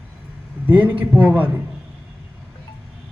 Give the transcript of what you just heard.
దేనికి పోవాలి?